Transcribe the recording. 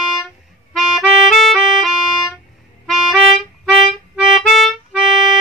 (no speech)